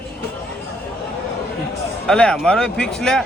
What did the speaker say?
અલે અમારો ફિક્સ લે.